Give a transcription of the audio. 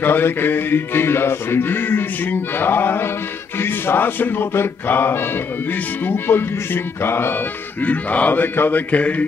Ca de chei chi lassa ü büs in cà, chissà se 'l nóter cà l'è stupa ol büs in cà. Ü ca de ca de chei.